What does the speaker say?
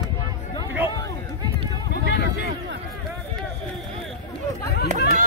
Go. Go get her, G.